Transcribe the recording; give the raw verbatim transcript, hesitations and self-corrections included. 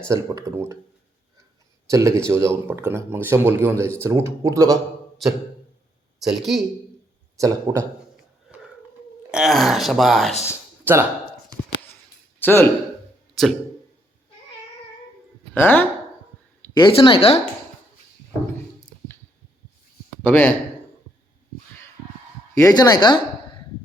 चल पटकन उठ, चल लगेच येऊ जाऊन पटकन. मग शंभोल घेऊन जायचं. चल उठ, उठलो का? चल चल की, चला उठा. आ, शबास, चला चल चल. हा यायचं नाही का बाब्या? यायचं नाही का?